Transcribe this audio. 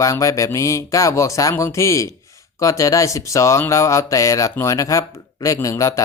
วางไว้แบบนี้9บวก3คงที่ก็จะได้ 12 เราเอาแต่หลักหน่วยนะครับ เลข 1 เราตัด